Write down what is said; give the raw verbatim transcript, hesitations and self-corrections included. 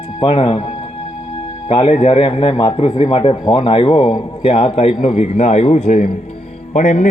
પણ કાલે જ્યારે એમને માતૃશ્રી માટે ફોન આવ્યો કે આ ટાઈપનું વિઘ્ન આવ્યું છે, પણ એમની.